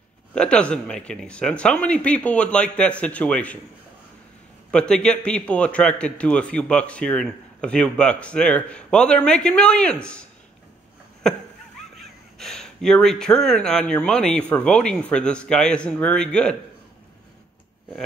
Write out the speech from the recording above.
That doesn't make any sense. How many people would like that situation? But they get people attracted to a few bucks here and a few bucks there. Well, they're making millions. Your return on your money for voting for this guy isn't very good.